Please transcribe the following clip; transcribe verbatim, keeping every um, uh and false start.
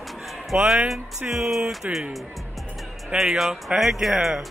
One, two, three. There you go. Heck yeah.